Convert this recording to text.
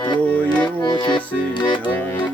Твої очі сині гай.